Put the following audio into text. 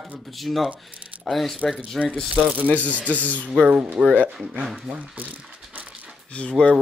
But you know, I didn't expect to drink and stuff, and this is where we're at. This is where.